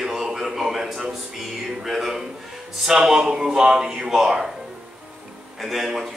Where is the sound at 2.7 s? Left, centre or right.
Centre.